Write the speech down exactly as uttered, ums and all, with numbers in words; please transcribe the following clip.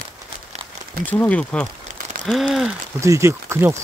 엄청나게 높아요. 어떻게 이게 그냥.